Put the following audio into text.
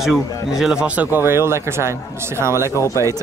Zoo. En die zullen vast ook wel weer heel lekker zijn. Dus die gaan we lekker opeten.